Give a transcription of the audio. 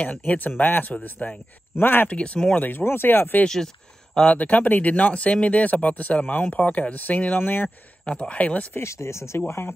Hit some bass with this thing. Might have to get some more of these. We're going to see how it fishes. The company did not send me this. I bought this out of my own pocket. I just seen it on there. And I thought, hey, let's fish this and see what happens.